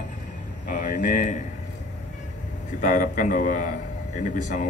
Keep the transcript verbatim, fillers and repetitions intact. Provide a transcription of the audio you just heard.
Uh, ini kita harapkan bahwa ini bisa.